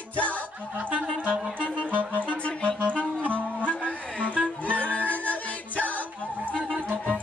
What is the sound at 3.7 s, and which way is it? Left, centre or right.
Music, left.